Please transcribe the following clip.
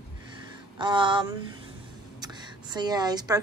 So yeah, he's broken.